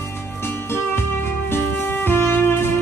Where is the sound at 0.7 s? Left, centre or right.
Left.